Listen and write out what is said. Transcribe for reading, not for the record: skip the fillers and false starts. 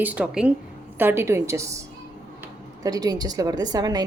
Stocking 32 inches, 32 இன்ச்சஸில் வருது. 7.